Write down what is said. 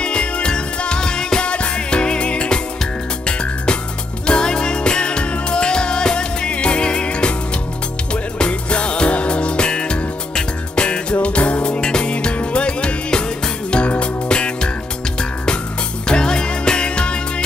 You just like a dream. Life is never what it seems when we touch, and you're holding me the way you do. Girl, you make my